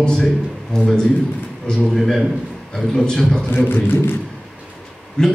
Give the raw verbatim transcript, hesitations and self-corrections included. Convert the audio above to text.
Lancer, on va dire, aujourd'hui même, avec notre cher partenaire Ooredoo. Le